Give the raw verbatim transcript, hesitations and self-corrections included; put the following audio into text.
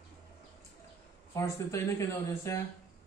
First ꯑꯩꯅ ꯀꯩꯗꯧꯔꯦꯁꯦ?